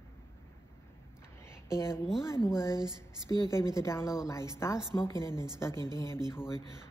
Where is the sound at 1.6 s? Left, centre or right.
Centre.